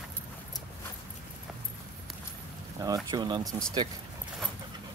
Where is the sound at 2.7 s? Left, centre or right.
Centre.